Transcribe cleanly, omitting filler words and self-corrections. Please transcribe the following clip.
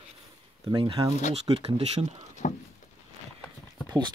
The main handle's good condition. Pulls.